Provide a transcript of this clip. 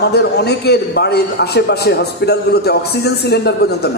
আমাদের অনেকের বাড়ির আশেপাশে হসপিটালগুলোতে অক্সিজেন সিলিন্ডার পর্যন্ত নাই।